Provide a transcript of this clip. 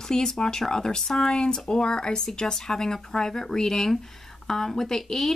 Please watch your other signs, or I suggest having a private reading. With the Eight